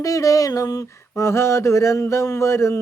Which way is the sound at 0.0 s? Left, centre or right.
Left.